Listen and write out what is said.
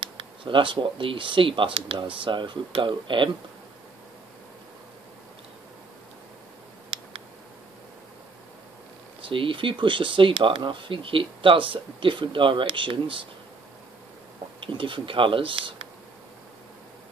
So that's what the C button does. So if we go M, see, if you push the C button, I think it does different directions in different colours.